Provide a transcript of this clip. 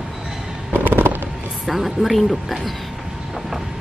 Sangat merindukan.